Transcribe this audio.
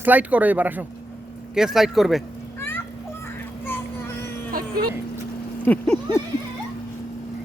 Slide করো এবার, আসো। কে স্লাইড করবে?